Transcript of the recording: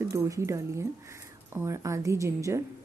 दो ही डाली हैं, और आधी जिंजर।